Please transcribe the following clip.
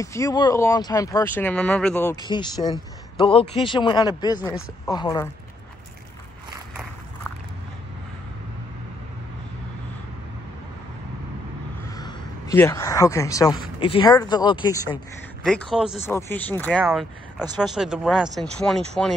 If you were a long-time person and remember the location went out of business. Oh, hold on. Yeah, okay, so if you heard of the location, they closed this location down, especially the rest, in 2020.